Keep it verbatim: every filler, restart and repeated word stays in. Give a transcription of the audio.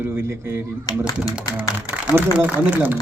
ഒരു വലിയ കൈയടിയും അമൃത്തിന്. ആ, അമൃത് ഇവിടെ വന്നിട്ടില്ല.